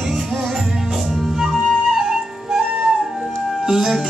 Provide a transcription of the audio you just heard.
है।